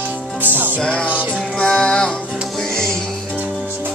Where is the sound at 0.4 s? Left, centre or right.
Right.